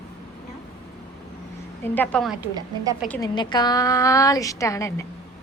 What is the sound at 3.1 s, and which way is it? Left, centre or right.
A woman's voice, centre.